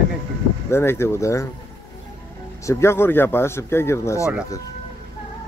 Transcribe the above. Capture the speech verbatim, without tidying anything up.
Δεν έχει τίποτα, ε. Σε ποια χωριά πας, σε ποια γυρνάς Όλα. Συνήθως;